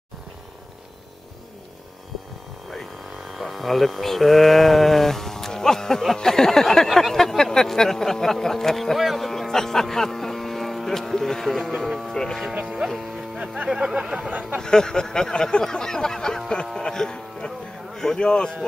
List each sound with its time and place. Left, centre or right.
2.7 s a sound: centre
8.9 s vehicle: centre
12.1 s speech: centre
12.8 s speech: centre
14.6 s speech: centre